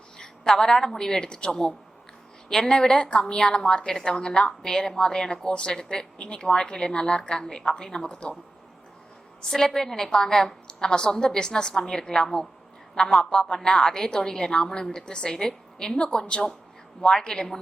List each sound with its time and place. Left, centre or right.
0.2 s a woman's voice: centre
9.4 s a woman's voice: centre